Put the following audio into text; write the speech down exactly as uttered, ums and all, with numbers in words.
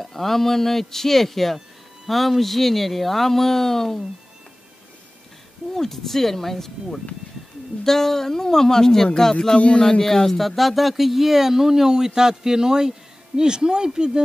Am în Cehia, am genere, am multe țări mai în scurt. Dar nu m-am așteptat la una de asta, dar dacă e, nu ne-au uitat pe noi, nici noi pe.